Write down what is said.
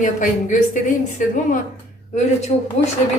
Yapayım, göstereyim istedim ama öyle çok hoş da bir